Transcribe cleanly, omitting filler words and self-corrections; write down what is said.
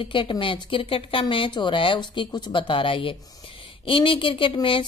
Cricket match, cricket का match हो रहा है, उसकी कुछ बता रहा है ये। In a cricket match.